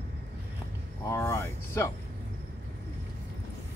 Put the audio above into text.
All right, so.